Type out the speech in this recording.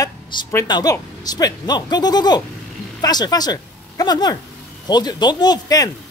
Sprint now, go. Sprint, no, go, go, go, go. Faster, faster. Come on, more. Hold your, don't move. 10.